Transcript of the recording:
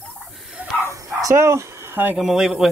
So, I think I'm gonna leave it with